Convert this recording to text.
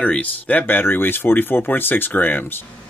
That battery weighs 44.6 grams.